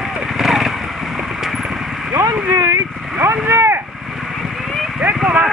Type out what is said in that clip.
41、40。結構。